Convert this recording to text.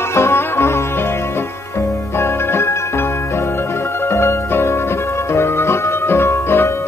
(no speech)